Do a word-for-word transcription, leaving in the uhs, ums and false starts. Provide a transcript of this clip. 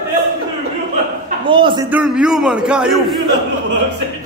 Nossa, ele dormiu, mano, caiu.